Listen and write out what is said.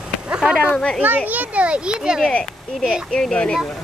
Hold on, let me get You do it. You do it. You do it. You're doing it.